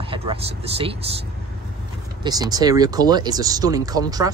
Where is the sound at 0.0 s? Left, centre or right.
Centre.